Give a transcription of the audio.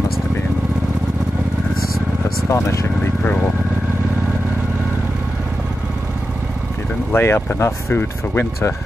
Must have been astonishingly cruel. If you didn't lay up enough food for winter,